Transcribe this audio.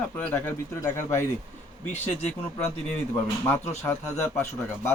আপনারা ঢাকার ভিতরে, ঢাকার বাইরে, বিশ্বের যে কোনো প্রান্তে নিয়ে নিতে পারবেন মাত্র 7500 টাকা।